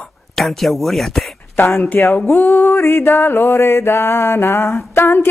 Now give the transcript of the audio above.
Tanti auguri a te. Tanti auguri da Loredana, tanti.